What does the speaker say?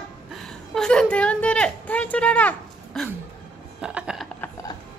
모든 대원들을 탈출하라!